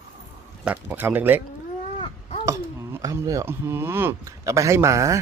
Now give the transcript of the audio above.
ตักคำเล็กๆอ้าวอ้ำเลยเหรออื้อหือเอาไปให้หมา